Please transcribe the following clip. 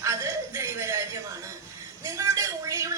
അത് ദൈവരാജ്യമാണ്. നിങ്ങളുടെ ഉള്ളിലുള്ള.